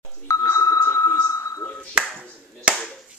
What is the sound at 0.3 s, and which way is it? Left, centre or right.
Sonar, left.